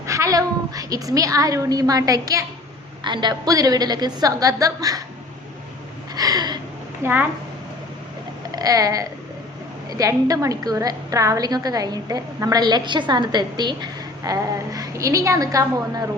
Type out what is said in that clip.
Hello, it's me Aruni മാട്ടയ്ക്ക്. എന്റെ പുതിയൊരു വീഡിയോയിലേക്ക് സ്വാഗതം. ഞാൻ 2 മണിക്കൂർ ട്രാവലിംഗ് ഒക്കെ കഴിഞ്ഞിട്ട് നമ്മുടെ ലക്ഷ്യസ്ഥാനത്തെത്തി. ഇനി ഞാൻ നിൽക്കാൻ പോകുന്ന